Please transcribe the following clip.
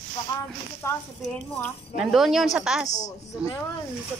Baka dun sa taas, sabihin mo ha. Nandun yun sa taas. Oo, sabihin mo, sa